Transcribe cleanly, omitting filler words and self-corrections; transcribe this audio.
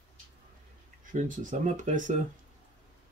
Schön zusammenpressen.